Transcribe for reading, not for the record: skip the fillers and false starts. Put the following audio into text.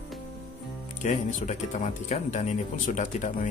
Oke, ini sudah kita matikan dan ini pun sudah tidak.